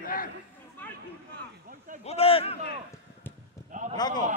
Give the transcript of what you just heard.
Uderz! Brawo!